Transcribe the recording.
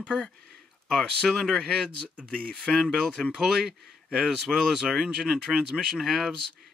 Our cylinder heads, the fan belt and pulley, as well as our engine and transmission halves.